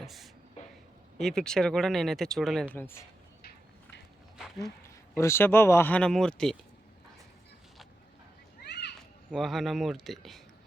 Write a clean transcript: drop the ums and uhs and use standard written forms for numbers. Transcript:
ఈ పిక్చర్ కూడా నేనైతే చూడలేదు ఫ్రెండ్స్. వృషభ వాహనమూర్తి. వాహనమూర్తి.